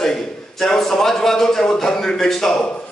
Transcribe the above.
चाहिए, चाहे वो समाजवाद हो, चाहे वो धर्मनिरपेक्षता हो।